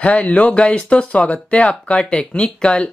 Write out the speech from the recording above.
Hello guys, तो स्वागत है आपका टेक्निकल।